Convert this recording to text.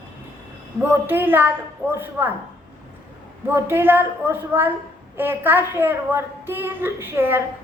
मोतीलाल ओसवाल. मोतीलाल ओसवाल एका शेअरवर तीन शेअर.